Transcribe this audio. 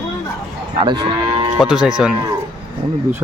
250। কত চাইছে উনি? উনি 200।